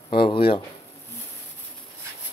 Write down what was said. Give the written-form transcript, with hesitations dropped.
Buyur.